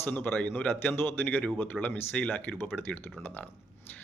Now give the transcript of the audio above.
എന്ന് പറയുന്ന ഒരു അത്യന്താധുനിക രൂപത്തിലുള്ള മിസൈലാക്കി രൂപപ്പെടുത്തിയെടുത്തിട്ടുണ്ടെന്നാണ്.